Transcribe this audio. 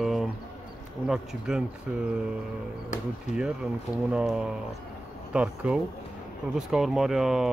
Un accident rutier în comuna Tarcău, produs ca urmare a